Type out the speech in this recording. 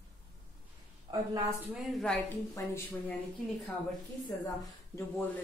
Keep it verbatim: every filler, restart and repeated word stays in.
और लास्ट में writing punishment यानी कि लिखावट की सजा, जो बोल।